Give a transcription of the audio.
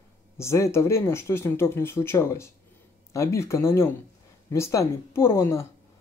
За это время что с ним только не случалось. Обивка на нем местами порвана.